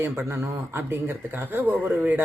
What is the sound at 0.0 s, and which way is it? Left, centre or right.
Speech, right.